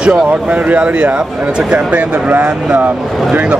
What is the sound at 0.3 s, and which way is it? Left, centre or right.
Speech, right.